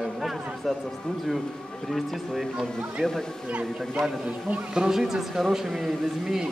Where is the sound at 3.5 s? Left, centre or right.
Right.